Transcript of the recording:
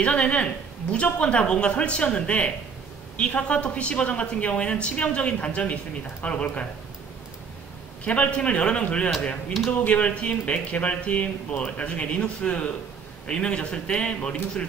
예전에는 무조건 다 뭔가 설치였는데 이 카카오톡 PC 버전 같은 경우에는 치명적인 단점이 있습니다. 바로 뭘까요? 개발팀을 여러 명 돌려야 돼요. 윈도우 개발팀, 맥 개발팀, 뭐 나중에 리눅스 유명해졌을 때 뭐 리눅스를.